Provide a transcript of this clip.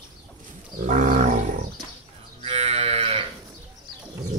(no speech)